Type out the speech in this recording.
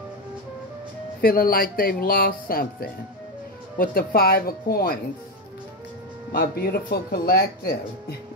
Feeling like they've lost something with the Five of Coins. My beautiful collective.